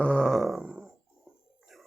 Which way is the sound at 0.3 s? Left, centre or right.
Centre.